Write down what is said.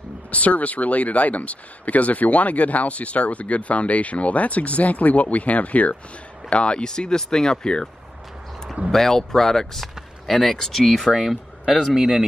Service related items, because if you want a good house, you start with a good foundation. Well, that's exactly what we have here. You see this thing up here, Bal Products NXG frame. That doesn't mean